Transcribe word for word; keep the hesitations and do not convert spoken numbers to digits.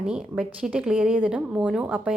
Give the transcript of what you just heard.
ഇനി bedsheet clear ചെയ്തിടും മോനു. അപ്പം.